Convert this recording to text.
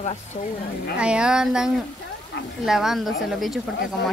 Basura. Allá andan lavándose los bichos porque como